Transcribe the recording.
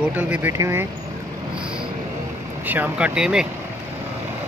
Hotel पे बैठे हुए हैं, शाम का टाइम है।